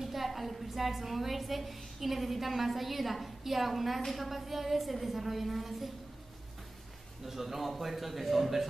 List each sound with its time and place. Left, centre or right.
0.0 s a woman's voice: centre
7.2 s a woman's voice: centre